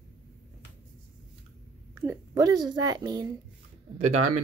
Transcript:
What does that mean? The diamond.